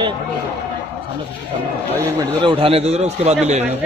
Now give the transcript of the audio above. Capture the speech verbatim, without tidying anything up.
भाई एक मिनट जरा उठाने दो जरा, उसके बाद में ले लेना।